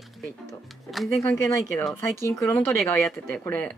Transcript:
全然関係ないけど、最近クロノトリガーやってて、これ。